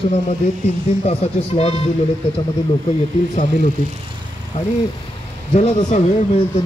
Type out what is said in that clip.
मध्ये 3-3 तासाचे स्लॉट्स दिलेले आहेत, त्याच्यामध्ये लोक येतील, सामील होतील आणि ज्याला जसा वेळ मिळेल.